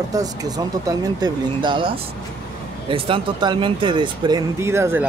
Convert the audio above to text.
Puertas que son totalmente blindadas, están totalmente desprendidas de la